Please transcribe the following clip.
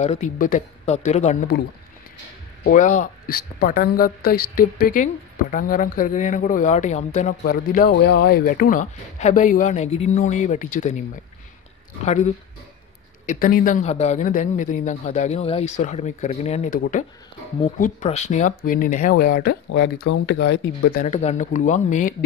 අර තිබ්බ තත්ත්වයට ගන්න පුළුවන්. ඔයා පටන් ගත්ත ස්ටෙප් එකෙන් පටන් අරන් කරගෙන යනකොට ඔයාට යම් තැනක් වැරදිලා ඔයා ආයේ වැටුණා. හැබැයි ඔයා නැගිටින්න ඕනේ ඒ වැටිච්ච තැනින්මයි. හරිද? එතන ඉඳන් හදාගෙන දැන් මෙතන ඉඳන් හදාගෙන ඔයා ඉස්සරහට මේක කරගෙන යන්න. එතකොට මොකුත් ප්‍රශ්නයක් වෙන්නේ නැහැ ඔයාට. ඔයාගේ ඇකවුන්ට් එක ආයේ තිබ්බ තැනට ගන්න පුළුවන් මේ.